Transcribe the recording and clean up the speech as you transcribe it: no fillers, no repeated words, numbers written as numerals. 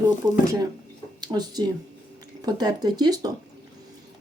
Поміж ось ці потерте тісто.